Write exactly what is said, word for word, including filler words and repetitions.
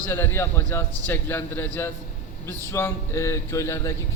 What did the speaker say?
Projeleri yapacağız, çiçeklendireceğiz. Biz şu an e, köylerdeki